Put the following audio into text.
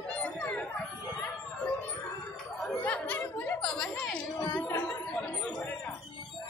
আরে বলে বাবা, হ্যাঁ।